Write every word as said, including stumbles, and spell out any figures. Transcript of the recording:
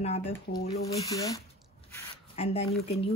Another hole over here, and then you can use